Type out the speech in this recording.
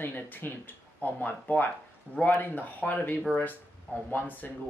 Attempt on my bike, riding the height of Everest on one single